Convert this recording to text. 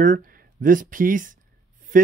This piece fits.